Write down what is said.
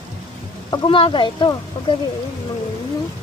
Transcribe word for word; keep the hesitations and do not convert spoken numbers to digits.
Pag umaga ito, pag gabi, ayan, mga ano.